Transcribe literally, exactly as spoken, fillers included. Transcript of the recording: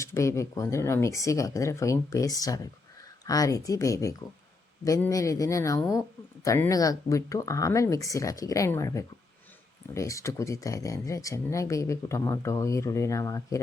ಎಷ್ಟು ಬೇಯಬೇಕು ಅಂದರೆ ನಾವು ಮಿಕ್ಸಿಗೆ ಹಾಕಿದ್ರೆ ಫೈನ್ ಪೇಸ್ಟ್ ಆಗಬೇಕು, ಆ ರೀತಿ ಬೇಯಬೇಕು. ಬೆಂದಮೇಲೆ ಇದನ್ನು ನಾವು ತಣ್ಣಗಾಕಿಬಿಟ್ಟು ಆಮೇಲೆ ಮಿಕ್ಸಿಗೆ ಹಾಕಿ ಗ್ರೈಂಡ್ ಮಾಡಬೇಕು. ನೋಡಿ ಎಷ್ಟು ಕುದೀತಾ ಇದೆ ಅಂದರೆ ಚೆನ್ನಾಗಿ ಬೇಯಬೇಕು. ಟೊಮೊಟೊ, ಈರುಳ್ಳಿ ನಾವು ಹಾಕಿರೋ.